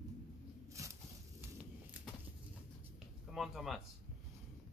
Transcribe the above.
Come on, Thomas.